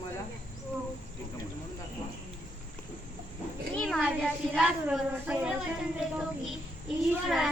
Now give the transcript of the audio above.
मला? म्हणून दाखवा. मी माझ्या शिलास्वर असे वचन देतो की ईश्वराने.